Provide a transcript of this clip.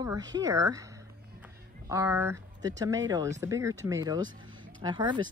Over here are the tomatoes, the bigger tomatoes. I harvested.